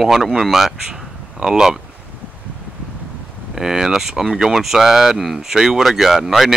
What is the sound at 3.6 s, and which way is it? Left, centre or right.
Speech, centre.